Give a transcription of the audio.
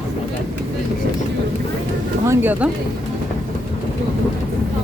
Hangi adam?